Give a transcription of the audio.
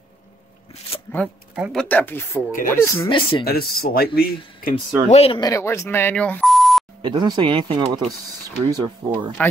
What would that be for? Okay, what is missing? That is slightly concerning. Wait a minute, where's the manual? It doesn't say anything about what those screws are for.